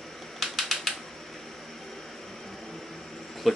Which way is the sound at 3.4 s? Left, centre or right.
Centre.